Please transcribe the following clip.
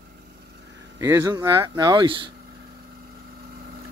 Isn't that nice?